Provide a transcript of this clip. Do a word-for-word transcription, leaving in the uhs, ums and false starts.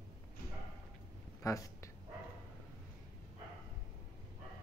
First.